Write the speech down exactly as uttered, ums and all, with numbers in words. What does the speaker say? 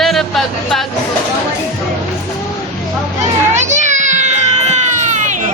Pagpag.